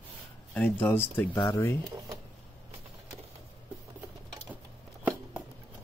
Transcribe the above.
And it does take battery.